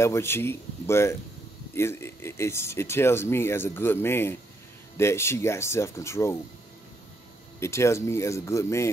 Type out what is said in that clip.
Ever cheat, but it tells me as a good man that she got self-control. It tells me as a good man.